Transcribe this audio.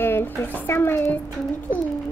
And here's Summer's TV.